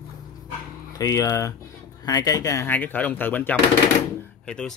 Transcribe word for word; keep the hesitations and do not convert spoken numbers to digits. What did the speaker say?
Thì uh, hai cái hai cái khởi động từ bên trong thì tôi.